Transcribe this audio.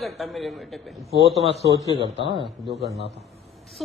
करता मेरे बर्थडे पे? वो तो मैं सोच के करता ना जो करना था।